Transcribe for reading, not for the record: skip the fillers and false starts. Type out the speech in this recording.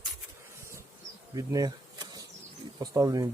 Від них. І поставлені.